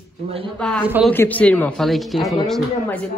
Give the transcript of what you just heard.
Ele falou o que pra você, irmão? Falei o que que ele falou pra você. Mas ele